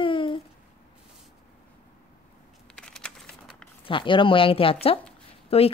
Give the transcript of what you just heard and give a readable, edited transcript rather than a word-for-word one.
자, 이런 모양이 되었죠? 또 이